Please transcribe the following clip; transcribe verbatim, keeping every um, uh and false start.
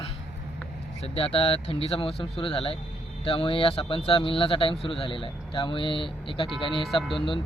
सध्या आता थंडीचा मोसम सुरू झाला आहे, त्यामुळे या सापांचा मिलनाचा टाईम सुरू झालेला आहे. त्यामुळे एका ठिकाणी हे साप दोन दोन.